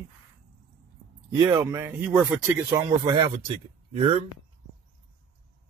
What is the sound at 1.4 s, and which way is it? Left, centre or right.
Speech, centre.